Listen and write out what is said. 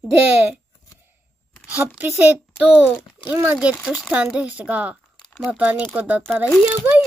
で、ハッピセット、今ゲットしたんですが、また2個だったらやばい。